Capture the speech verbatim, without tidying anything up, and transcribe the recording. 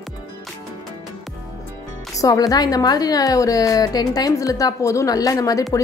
So அவ்வளோதான். இந்த மாதிரி ஒரு டென் டைம்ஸ் இழுத்தா போதும். நல்லா இந்த மாதிரி பொடி.